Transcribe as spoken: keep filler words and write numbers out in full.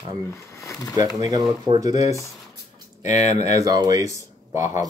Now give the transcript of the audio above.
I'm definitely gonna look forward to this. And as always, Baja.